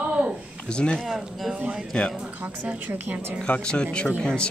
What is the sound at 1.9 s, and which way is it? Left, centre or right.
Speech, centre.